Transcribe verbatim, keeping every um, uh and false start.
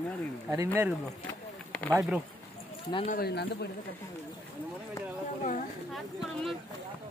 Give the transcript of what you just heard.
அருமையாக இருக்குது bro. Bye bro. நான் கொஞ்சம் நடந்து போயிட்டு.